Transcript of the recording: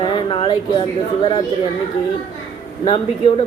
நாளைக்கு அந்த சிவராத்திரி அன்னைக்கு நம்பிக்கையோடு.